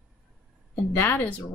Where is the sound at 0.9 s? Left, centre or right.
Left.